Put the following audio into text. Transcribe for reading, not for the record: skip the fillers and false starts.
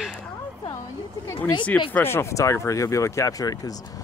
Awesome. You took a great When you see a professional photographer, he'll be able to capture it because